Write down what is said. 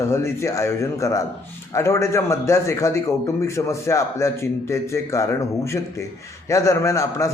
सहलीचे आयोजन कराल. आठवड्याच्या मध्यास एखादी कौटुंबिक समस्या आपल्या चिंतेचे कारण होऊ शकते. या दरम्यान आपणास.